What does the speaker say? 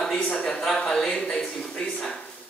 Brisa te atrapa lenta y sin prisa.